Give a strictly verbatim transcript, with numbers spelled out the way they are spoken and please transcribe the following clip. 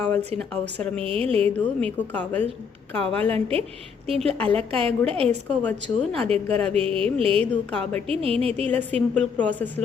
కావాల్సిన అవసరమే లేదు. మీకు కావాల్ కావాలంటే దీంట్లో అలక్కాయ కూడా వేసుకోవచ్చు. నా దగ్గర అవి ఏం లేదు కాబట్టి నేనైతే ఇలా సింపుల్ ప్రాసెస్లో.